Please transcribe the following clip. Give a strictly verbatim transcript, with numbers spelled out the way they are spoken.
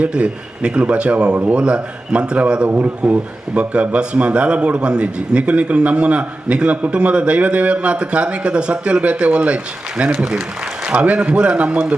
ನಿಕ್ಲು ಬಚಾವಾವಡು. ಓಲ ಮಂತ್ರವಾದ ಉರುಕು ಬೊಕ್ಕ ಭಸ್ಮ ದಾಲ ಬೋರ್ಡು ಬಂದಿಜ್ಜಿ. ನಿಕುಲು ನಿಕುಲು ನಮ್ಮನ ನಿಕುಲ ಕುಟುಂಬದ ದೈವ ದೇವರನಾಥ ಕಾರ್ಣಿಕದ ಸತ್ಯಲು ಬೇತೆ ಒಲ್ಲ ಇಜ್ಜಿ, ನೆನಪುದಿಲ್ಲ. ಅವೇನು ಪೂರ ನಮ್ಮೊಂದು.